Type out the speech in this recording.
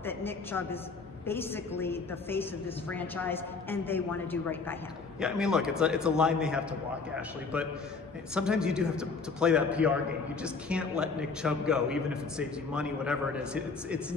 That Nick Chubb is basically the face of this franchise, and they want to do right by him. Yeah, I mean, look, it's a line they have to walk, Ashley, but sometimes you do have to play that PR game. You just can't let Nick Chubb go, even if it saves you money, whatever it is. It's